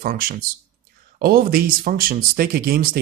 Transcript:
Functions. All of these functions take a GameState